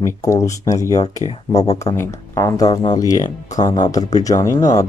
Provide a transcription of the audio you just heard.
Կորուստները իհարկե բավականին անդառնալի են, քան Ադրբեջանինը։